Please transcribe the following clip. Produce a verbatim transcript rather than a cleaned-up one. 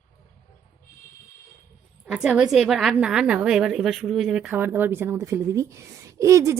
আচ্ছা হয়েছে, এবার আর না, আর না বাবা, এবার এবার শুরু হয়ে যাবে খাবার দাবার, বিছানার মধ্যে ফেলে দিবি। এই যে।